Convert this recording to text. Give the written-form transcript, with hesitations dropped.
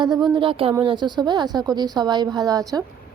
Hello বন্ধুরা, কেমন আছো সবাই? আশা করি সবাই ভালো আছো।